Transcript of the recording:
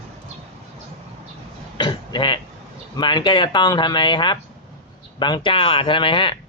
นะฮะ มันก็จะต้องทำไมครับ บางเจ้าอาจจะทำไมฮะ